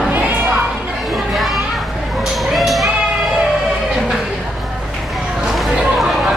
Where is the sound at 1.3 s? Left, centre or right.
Centre.